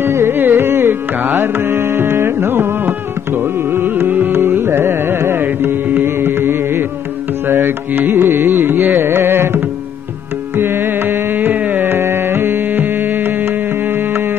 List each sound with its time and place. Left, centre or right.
0.0 s music: right
2.2 s carnatic music: right